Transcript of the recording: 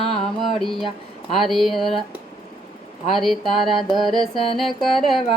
મળિયા. હારે હારે તારા દર્શન કરવા.